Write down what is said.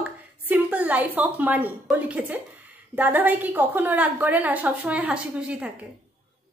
Simple life of money. ও লিখেছে, দাদাভাই কি কখনো রাগ করে না, সবসময় হাসি খুশি থাকে?